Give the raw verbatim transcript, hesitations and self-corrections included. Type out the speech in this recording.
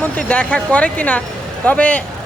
দেখা করে কিনা, তবে।